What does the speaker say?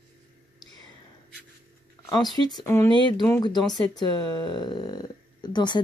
Ensuite, on est donc dans cette